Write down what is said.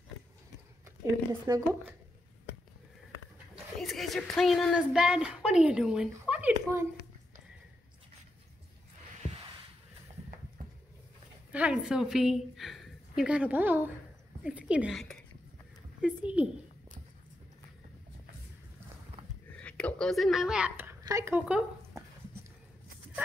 You gonna snuggle? These guys are playing on this bed. What are you doing? What are you doing? Hi, Sophie. You got a ball. I see that. I see. Coco's in my lap. Hi, Coco.